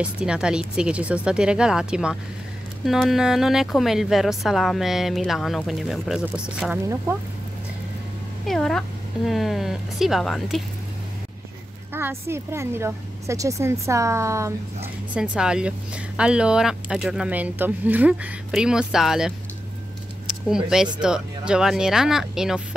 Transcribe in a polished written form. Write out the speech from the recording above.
Pesti natalizi che ci sono stati regalati, ma non è come il vero salame Milano, quindi abbiamo preso questo salamino qua. E ora si va avanti. Ah sì, prendilo, se c'è senza aglio. Allora, aggiornamento. Primo sale. Un pesto Giovanni Rana in offerta.